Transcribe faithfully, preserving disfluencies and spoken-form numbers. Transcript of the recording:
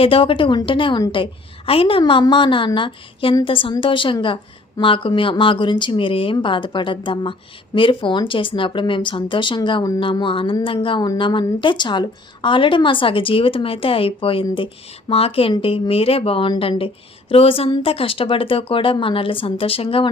ఏదో ఒకటి ఉంటూనే ఉంటాయి. అయినా మా అమ్మ నాన్న ఎంత సంతోషంగా మాకు మా గురించి మీరు ఏం బాధపడద్దమ్మా, మీరు ఫోన్ చేసినప్పుడు మేము సంతోషంగా ఉన్నాము, ఆనందంగా ఉన్నాము అంటే చాలు. ఆల్రెడీ మా సగ జీవితం అయితే అయిపోయింది. మాకేంటి, మీరే బాగుండండి. రోజంతా కష్టపడుతూ కూడా మనల్ని సంతోషంగా.